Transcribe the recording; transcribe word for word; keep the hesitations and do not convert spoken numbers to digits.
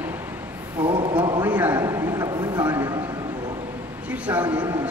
好，我本人以及本堂梁神父接受你們。